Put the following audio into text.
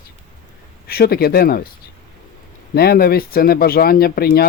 Що таке ненависть? Ненависть – це небажання прийняти.